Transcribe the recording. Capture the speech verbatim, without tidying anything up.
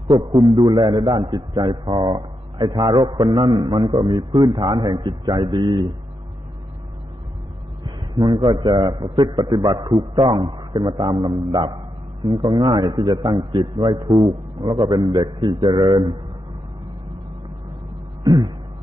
ควบคุมดูแลในด้านจิตใจพอไอ้ทารกคนนั้นมันก็มีพื้นฐานแห่งจิตใจดี มันก็จะประพฤติปฏิบัติถูกต้องขึ้นมาตามลำดับมันก็ง่ายที่จะตั้งจิตไว้ถูกแล้วก็เป็นเด็กที่เจริญ